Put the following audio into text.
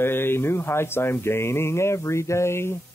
New heights I'm gaining every day.